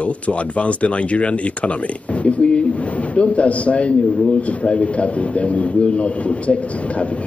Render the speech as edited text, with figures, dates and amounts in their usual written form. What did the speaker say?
To advance the Nigerian economy. If we don't assign a role to private capital, then we will not protect capital.